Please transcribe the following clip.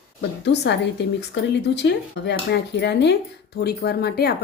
બધું સારી રીતે મિક્સ કરી લીધું છે. હવે આપણે આ ખીરાને થોડીક વાર માટે આપણે